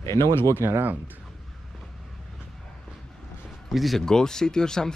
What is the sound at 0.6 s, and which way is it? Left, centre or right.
Speech, right.